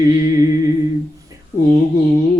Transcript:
ওগো।